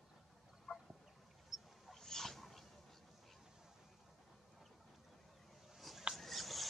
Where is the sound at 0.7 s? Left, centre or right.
Left.